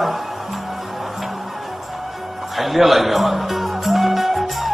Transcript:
খাইলিয়া লাগবে আমার।